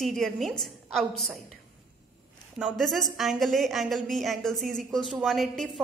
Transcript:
Exterior means outside. Now this is angle A, angle B, angle C is equals to 180.